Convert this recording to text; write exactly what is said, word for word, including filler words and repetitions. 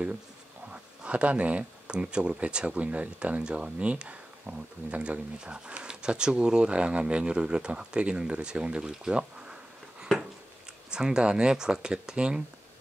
하단에 독립적으로 배치하고 있다는 점이 어, 또 인상적입니다. 좌측으로 다양한 메뉴를 비롯한 확대 기능들을 제공되고 있고요. 상단에 bracketing,